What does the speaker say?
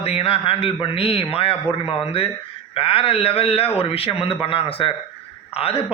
பார்த்தீங்கன்னா ஹேண்டில் பண்ணி மாயா பூர்ணிமா வந்து வேறு லெவலில் ஒரு விஷயம் வந்து பண்ணாங்க சார். அது.